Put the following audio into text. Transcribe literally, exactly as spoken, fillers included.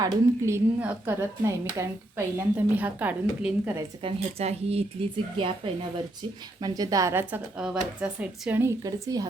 काढून क्लीन करत नाही मी, कारण की पहिल्यांदा मी हा काढून क्लीन करायचं, कारण ह्याचा ही इथली जी गॅप आहे ना वरची, म्हणजे दाराचा अ, वरच्या साईडची आणि इकडची ह्या.